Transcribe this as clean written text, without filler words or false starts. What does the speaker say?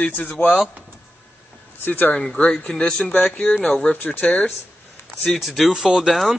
Seats as well. Seats are in great condition back here, no rips or tears. Seats do fold down.